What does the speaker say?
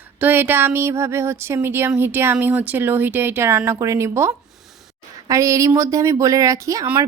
তো এটা আমি এভাবে হচ্ছে মিডিয়াম হিটে আমি হচ্ছে লো হিটে এটা রান্না করে নিব। আর এরই মধ্যে আমি বলে রাখি, আমার